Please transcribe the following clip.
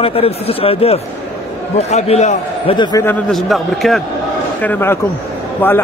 القنيطري ب6 أهداف مقابل هدفين امام نجم بركان. كان معكم.